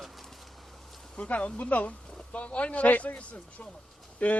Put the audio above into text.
Furkan bunu da alın. Tamam, aynı araçla gitsin. Bir şey olmaz.